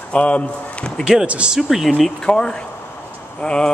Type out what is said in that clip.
Again, it's a super unique car.